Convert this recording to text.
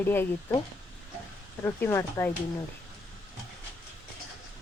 ರೆಡಿಯಾಗಿತ್ತು. ರೊಟ್ಟಿ ಮಾಡ್ತಾಯಿದ್ದೀನಿ ನೋಡಿ.